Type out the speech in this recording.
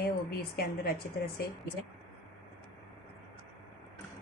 है वो भी इसके अंदर अच्छी तरह से।